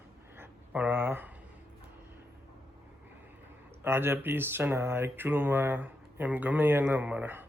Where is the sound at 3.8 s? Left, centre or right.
Centre.